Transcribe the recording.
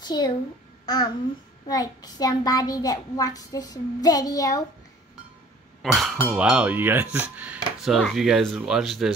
To, like somebody that watched this video. Wow, you guys. So if you guys watch this,